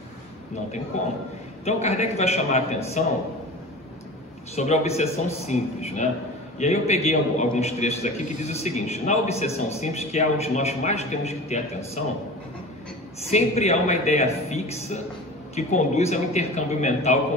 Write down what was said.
Não tem como. Então Kardec vai chamar a atenção sobre a obsessão simples, né? E aí eu peguei alguns trechos aqui que diz o seguinte: na obsessão simples, que é onde nós mais temos que ter atenção, sempre há uma ideia fixa que conduz ao intercâmbio mental com